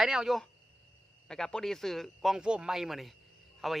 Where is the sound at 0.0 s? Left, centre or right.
Centre.